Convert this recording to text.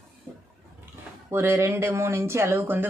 ஒரு 2-3 இன்ச்சு அளவுக்கு வந்து.